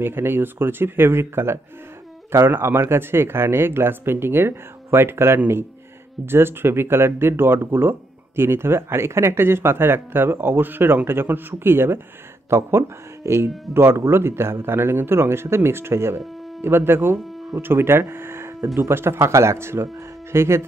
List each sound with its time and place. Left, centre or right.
0.0 s speech: right